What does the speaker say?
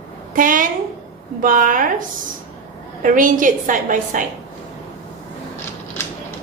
10 bars, arrange it side by side.